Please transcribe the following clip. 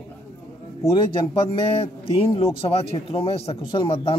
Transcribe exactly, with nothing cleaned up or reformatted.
पूरे जनपद में तीन लोकसभा क्षेत्रों में सकुशल मतदान।